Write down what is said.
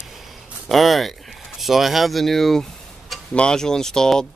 Alright, so I have the new module installed.